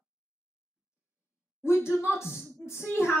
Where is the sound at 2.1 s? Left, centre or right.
Left.